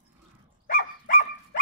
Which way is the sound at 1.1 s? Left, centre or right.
Left.